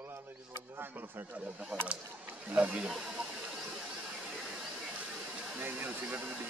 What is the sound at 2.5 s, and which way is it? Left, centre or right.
Speech, right.